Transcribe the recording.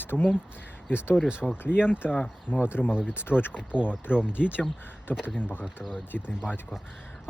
Тому історію свого клієнта ми отримали відстрочку по трьом дітям, тобто він багатодітний батько.